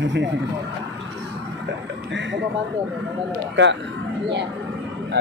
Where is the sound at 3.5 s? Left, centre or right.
Right.